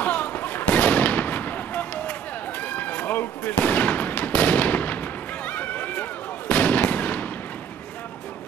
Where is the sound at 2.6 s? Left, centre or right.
Left.